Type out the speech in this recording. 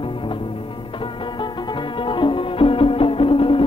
(no speech)